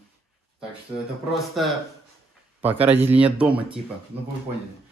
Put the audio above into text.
Так что это просто пока родителей нет дома, типа. Ну, вы поняли.